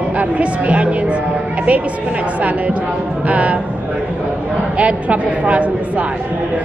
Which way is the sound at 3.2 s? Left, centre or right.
Right.